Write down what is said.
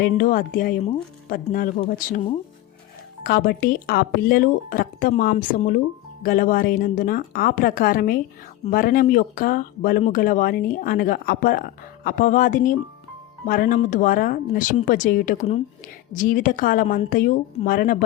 2వ అధ్యాయము 14వ వచనము. కాబట్టి ఆ పిల్లలు రక్తమాంసములు గలవారైనందున ఆ ప్రకారమే మరణం యొక్క బలము గలవానిని అనగా అపవాదిని మరణము ద్వారా నశింపజేయుటకును జీవితకాలమంతయు మరణ.